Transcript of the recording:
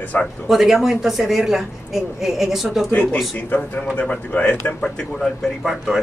Exacto. Podríamos entonces verla en esos dos grupos. En distintos extremos de particular. Este en particular, periparto,